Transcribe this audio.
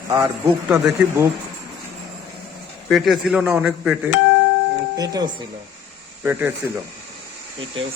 আর বুকটা দেখি, বুক পেটে ছিল না অনেক পেটে? পেটেও ছিল। পেটে ছিল। পেটেও।